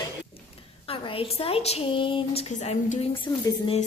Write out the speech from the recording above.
All right, so I changed because I'm doing some business.